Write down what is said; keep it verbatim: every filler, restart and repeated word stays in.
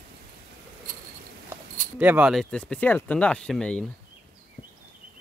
Det var lite speciellt den där kemin.